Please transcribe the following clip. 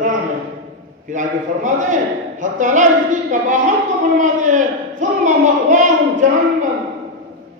है। फिर आगे फरमाते हैं, हक ताला इसकी कबाहत को फरमाते हैं, सुम्मा मअवाहुम जहन्नम।